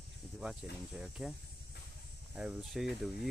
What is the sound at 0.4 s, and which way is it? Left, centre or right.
Speech, centre.